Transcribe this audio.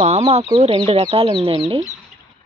వామాకు రెండు రకాలు ఉందండి.